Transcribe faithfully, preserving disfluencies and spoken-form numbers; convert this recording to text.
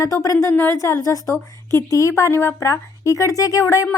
तोपर्यंत नळ चालूच असतो. कितीही पाणी वापरा. इकडचे एक एवढं.